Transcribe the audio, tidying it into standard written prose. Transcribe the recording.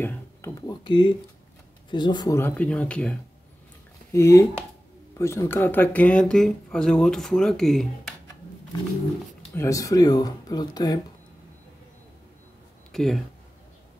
Tô por aqui, fiz um furo rapidinho aqui, ó. E depois que ela tá quente, fazer o outro furo aqui. Já esfriou pelo tempo. Aqui, ó.